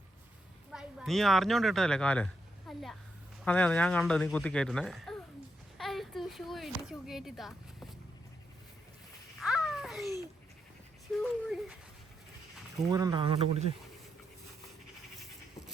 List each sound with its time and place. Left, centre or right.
0.7 s speech: centre
5.7 s a sound: centre
6.8 s speech: centre
9.4 s babbling: centre
11.2 s dog: centre
12.9 s speech: centre